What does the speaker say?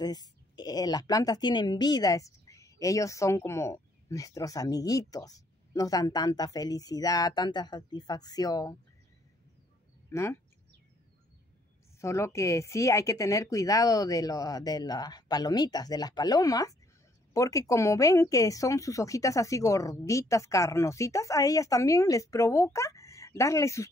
Las plantas tienen vida, ellos son como nuestros amiguitos, nos dan tanta felicidad, tanta satisfacción, ¿no? Solo que sí hay que tener cuidado de las palomitas, de las palomas, porque como ven que son sus hojitas así gorditas, carnositas, a ellas también les provoca darle sus